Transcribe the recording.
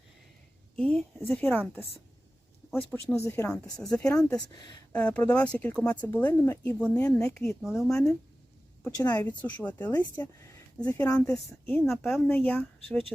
І зефірантес. Ось почну з зефірантеса. Зефірантес продавався кількома цибулинами, і вони не квітнули у мене. Починаю відсушувати листя зефірантес, і, напевне, я швидше.